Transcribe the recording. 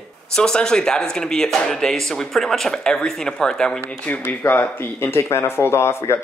So essentially that is going to be it for today. So we pretty much have everything apart that we need to. We've got the intake manifold off, we got